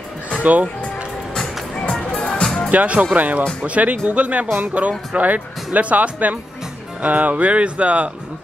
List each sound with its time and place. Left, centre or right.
0.4 s speech: right
1.3 s music: centre
2.7 s speech: right